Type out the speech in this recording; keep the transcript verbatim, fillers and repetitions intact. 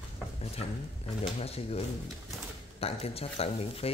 Thỉnh anh Dũng Hát sẽ gửi tặng kinh sách tặng miễn phí.